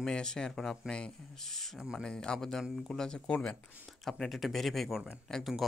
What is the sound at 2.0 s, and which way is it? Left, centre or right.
Speech, centre.